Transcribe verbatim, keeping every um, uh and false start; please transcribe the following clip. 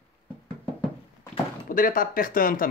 Poderia estar apertando também.